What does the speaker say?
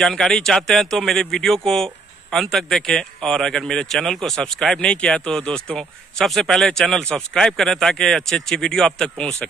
जानकारी चाहते हैं तो मेरे वीडियो को अंत तक देखें और अगर मेरे चैनल को सब्सक्राइब नहीं किया है तो दोस्तों सबसे पहले चैनल सब्सक्राइब करें ताकि अच्छी अच्छी वीडियो आप तक पहुंच सके।